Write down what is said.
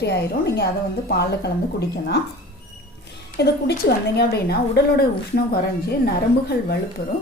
ஆயிரும். நீங்கள் அதை வந்து பாலில் கலந்து குடிக்கலாம். இதை குடிச்சு வந்தீங்க அப்படின்னா உடலோட உஷ்ணம் குறைஞ்சி நரம்புகள் வலுப்பெறும்.